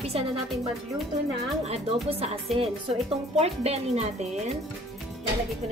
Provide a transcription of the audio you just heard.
Umpisa na natin magluto ng adobo sa asin. So, itong pork belly natin, lalagay ko na.